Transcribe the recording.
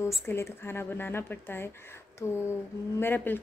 उसके लिए तो खाना बनाना पड़ता है। तो मेरा।